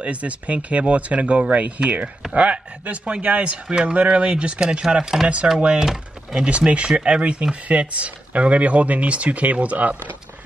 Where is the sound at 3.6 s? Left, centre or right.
Right.